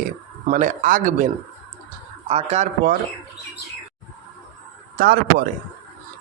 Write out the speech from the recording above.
মানে আঁকবেন। আঁকার পর তারপরে।